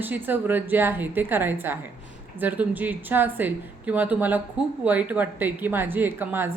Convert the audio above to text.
व्रत जे आहे ते करायचं आहे. जर तुमची इच्छा असेल किंवा तुम्हाला खूप वाईट वाटतंय की माझं.